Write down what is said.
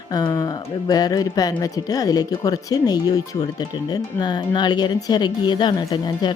വേറെ ഒരു പാൻ വെച്ചിട്ട് അതിലേക്ക് കുറച്ച് നെയ്യ് ഒഴിച്ച് കൊടുത്തിട്ടുണ്ട്. നാളികേരം ചിരകിയതാണ് കേട്ടോ ഞാൻ.